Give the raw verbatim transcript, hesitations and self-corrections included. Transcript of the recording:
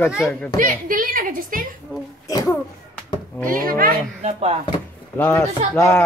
Katsa, katsa. Di, dili na ka, Justin? Oh. Na pa. Last, last.